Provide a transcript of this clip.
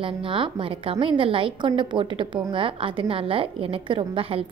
இல்லைன்னா மறக்காமல் இந்த லைக் கொண்டு போட்டுட்டு போங்க. அதனால எனக்கு ரொம்ப ஹெல்ப்.